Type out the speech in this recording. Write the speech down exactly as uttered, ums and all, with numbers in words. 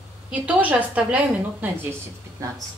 И тоже оставляю минут на десять-пятнадцать.